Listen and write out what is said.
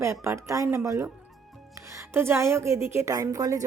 ব্যাপার, তাই না বলো? তো যাই হোক, এদিকে টাইম কলে।